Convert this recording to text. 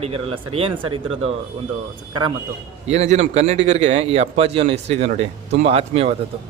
ಮಾಡಿದಿರಲ್ಲ sir, ಏನು sir ಇದ್ರದ್ದು ಒಂದು ಕರಮತ್ತು? ಏನಜ್ಜಿ, ನಮ್ಮ ಕನ್ನಡಿಗರಿಗೆ ಈ ಅಪ್ಪಾಜಿ ಅನ್ನೋ ಹೆಸರಿದೆ ನೋಡಿ, ತುಂಬ ಆತ್ಮೀಯವಾದದ್ದು.